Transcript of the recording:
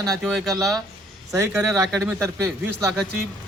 नातेवाईकाला सई करिअर अकॅडमीतर्फे 20 लाखाची.